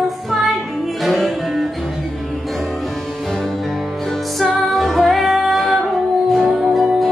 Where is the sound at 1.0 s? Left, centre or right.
Centre.